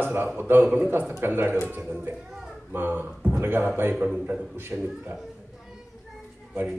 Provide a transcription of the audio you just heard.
అసలు వద్దాం అనుకున్నా, కాస్త పెందలాడే వచ్చాను అంతే. మా అన్నగారు అబ్బాయి ఇక్కడ ఉంటాడు, పుష్యమిత్ర, వాడి.